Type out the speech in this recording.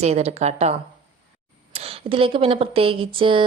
ചെയ്തെടുക്കാം കേട്ടോ. ഇതിലേക്ക് പിന്നെ പ്രത്യേകിച്ച്